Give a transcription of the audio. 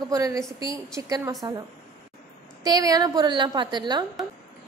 போகிற recipe chicken masala. தேவையான பொருள்லாம் பார்த்துடலாம்.